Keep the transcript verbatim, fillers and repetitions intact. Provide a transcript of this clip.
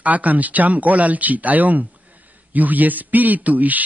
Akan cham kolal chitayon. Yuh espíritu.